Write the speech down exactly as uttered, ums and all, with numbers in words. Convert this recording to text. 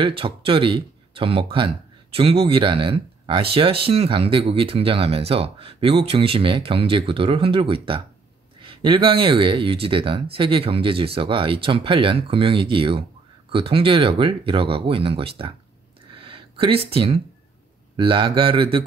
적절히 접목한 중국이라는 아시아 신강대국이 등장하면서 미국 중심의 경제 구도를 흔들고 있다. 일강에 의해 유지되던 세계 경제 질서가 이천팔 년 금융위기 이후 그 통제력을 잃어가고 있는 것이다. 크리스틴 라가르드.